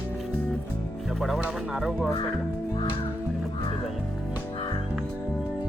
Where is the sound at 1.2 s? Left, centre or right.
Centre.